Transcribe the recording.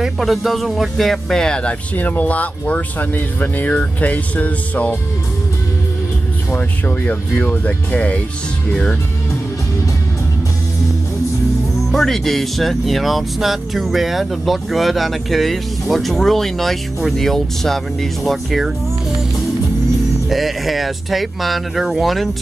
But it doesn't look that bad. I've seen them a lot worse on these Vernier cases, so just want to show you a view of the case here. Pretty decent, you know, it's not too bad. It looked good on a case. Looks really nice for the old 70s look here. It has tape monitor 1 and